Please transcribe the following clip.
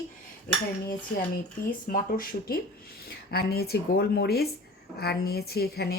এখানে নিয়েছি আমি পিস মটরশুঁটি, আর নিয়েছি গোলমরিচ, আর নিয়েছি এখানে।